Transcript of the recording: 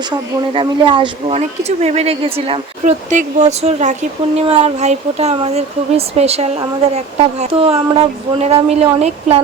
সব বোনেরা মিলে আসবো, অনেক কিছু ভেবে রেখেছিলাম। প্রত্যেক বছর রাখি পূর্ণিমা আর ভাইফোঁটা আমাদের খুবই স্পেশাল। আমাদের একটা ভাই, তো আমরা বোনেরা মিলে অনেক প্ল্যান।